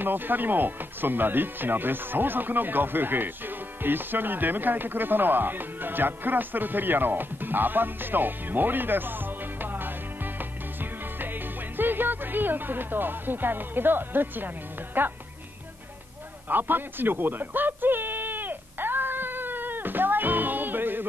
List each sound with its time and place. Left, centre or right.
0.0 s speech: right
11.7 s speech: right
16.4 s a sound: right